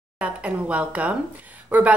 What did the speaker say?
Up and welcome. We're about